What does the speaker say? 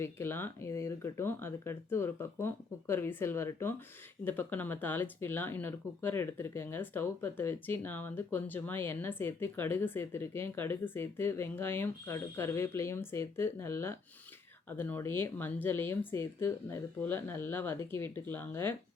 வைக்கலாம். இது இருக்கட்டும். அதுக்கடுத்து ஒரு பக்கம் குக்கர் விசில் வரட்டும். இந்த பக்கம் நம்ம தாளிச்சு விடலாம். இன்னொரு குக்கர் எடுத்துருக்கேங்க. ஸ்டவ் பற்ற வச்சு நான் வந்து கொஞ்சமாக எண்ணெய் சேர்த்து கடுகு சேர்த்துருக்கேன். கடுகு சேர்த்து வெங்காயம் கருவேப்பிலையும் சேர்த்து நல்லா அதனுடைய மஞ்சளையும் சேர்த்து இது போல் நல்லா வதக்கி விட்டுக்கலாங்க.